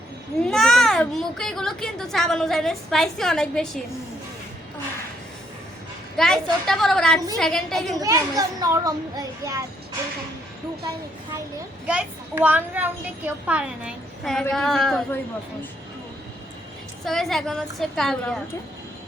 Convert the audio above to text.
না, মুখে এগুলো কিন্তু চাবানো যায় না, স্পাইসি অনেক বেশি। গাইস, ওটা বরাবর 8 সেকেন্ডে কিন্তু তুমি একদম নরম এরকম ঢুকাই খাইলে। গাইস, ওয়ান রাউন্ডে কেউ পারে নাই। হ্যাঁ। সো গাইস, এখন হচ্ছে কাবিয়া।